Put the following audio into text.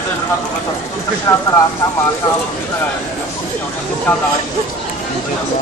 Zrovna tohle, to strašně rád ráchá, máchá, protože to je absolutně orgastická záležitost.